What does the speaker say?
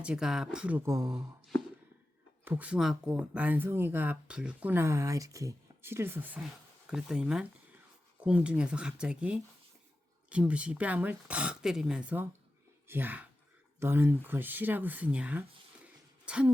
가지가 푸르고 복숭아꽃 만송이가 붉구나 이렇게 시를 썼어요. 그랬더니만 공중에서 갑자기 김부식이 뺨을 탁 때리면서 야, 너는 그걸 시라고 쓰냐?